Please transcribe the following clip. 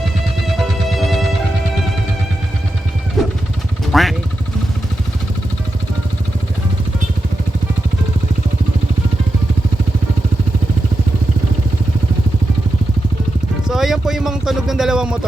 Okay. So ayan po yung mga tunog ng dalawang motor.